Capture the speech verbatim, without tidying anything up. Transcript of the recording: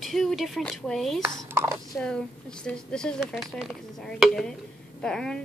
Two different ways. So it's this, this is the first way because I already did it. But I'm going